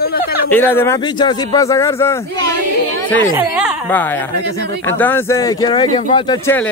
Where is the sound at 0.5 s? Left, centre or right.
Centre.